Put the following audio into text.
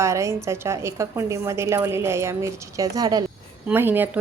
12 इंचाच्या एका कुंडीमध्ये लावलेल्या या मिरचीच्या झाडाला महिन्यातून.